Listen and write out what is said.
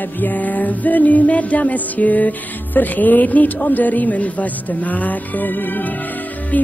Bienvenue, mesdames, messieurs. Vergeet niet om de riemen vast te maken.